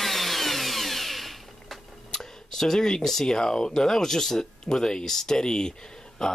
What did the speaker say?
So there you can see how, now that was just with a steady